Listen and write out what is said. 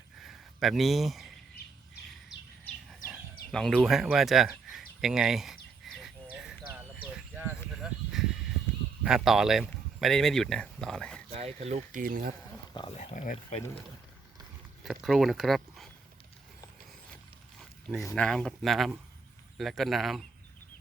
แบบนี้ ลองดูฮะว่าจะยังไง อ่ะต่อเลย ไม่ได้หยุดนะ ต่อเลย ได้ทะลุกินครับ ต่อเลยไปนู่น สักครู่นะครับ นี่น้ำครับน้ำและก็น้ำ